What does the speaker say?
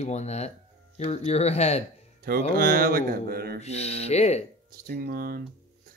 You won that. You're ahead. Token. I like that better. Yeah. Shit. Stingmon.